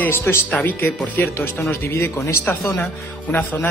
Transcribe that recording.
Esto es tabique, por cierto, esto nos divide con esta zona, una zona